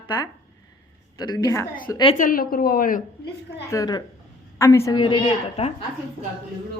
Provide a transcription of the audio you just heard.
आता तर घ्या. ए चल लवकर ओवाळ. तर आम्ही सगळे रेडी आहेत आता.